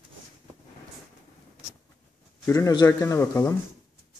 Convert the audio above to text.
Ürün özelliklerine bakalım.